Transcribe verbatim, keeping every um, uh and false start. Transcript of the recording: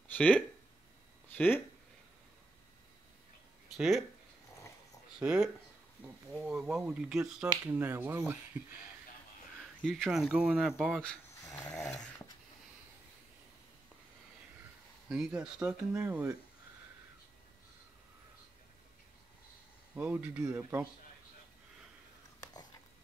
Sit. Sit. Sit. Sit. Good boy, why would you get stuck in there? Why would you... You trying to go in that box and you got stuck in there? What? Why would you do that, bro?